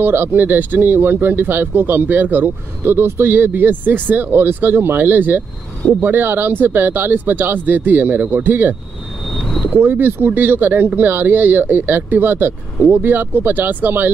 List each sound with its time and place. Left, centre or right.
0.0 s speech: right
9.8 s speech: right